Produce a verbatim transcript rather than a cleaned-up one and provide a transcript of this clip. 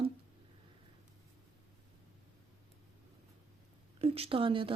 üç tane daha.